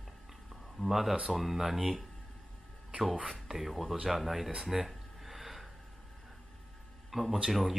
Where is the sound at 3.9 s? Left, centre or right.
Centre.